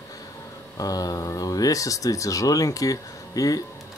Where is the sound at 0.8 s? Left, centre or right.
Left.